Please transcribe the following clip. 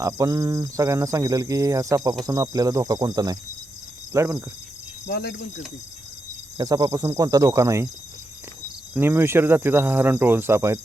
आपण सगळ्यांना सांगितलेलं की ह्या सापापासून आपल्याला धोका कोणता नाही. लाईट बंद कर. लाईट बंद करते. या सापापासून कोणता धोका नाही. निमविषारी जातीचा हा हरणटोळून साप आहे.